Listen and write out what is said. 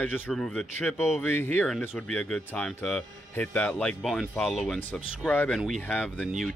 I just removed the chip over here, and this would be a good time to hit that like button, follow, and subscribe. And we have the new